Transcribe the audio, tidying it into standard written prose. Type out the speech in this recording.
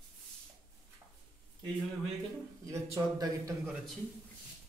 এইভাবে হয়ে গেল। এবার চর দাগেরটা আমি করাচ্ছি।